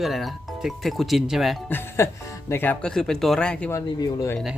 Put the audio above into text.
อะไรนะเทคุจินใช่ไหม นะครับก็คือเป็นตัวแรกที่ว่ารีวิวเลยนะ